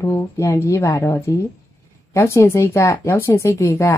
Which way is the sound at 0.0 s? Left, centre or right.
Left.